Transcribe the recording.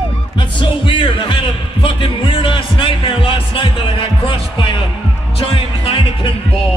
That's so weird. I had a fucking weird ass nightmare last night that I got crushed by a giant Heineken ball.